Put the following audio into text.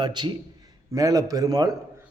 காட்சி, மேலே பெருமாள்.